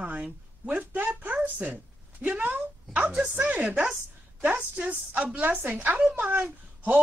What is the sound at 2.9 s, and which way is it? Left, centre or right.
Speech, centre.